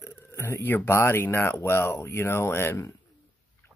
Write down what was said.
your body not well, you know, and